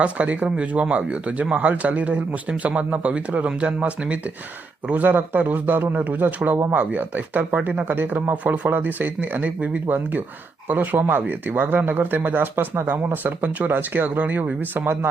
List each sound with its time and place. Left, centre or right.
0.0 s speech: right